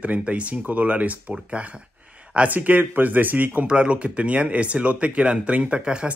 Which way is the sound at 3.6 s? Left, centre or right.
Right.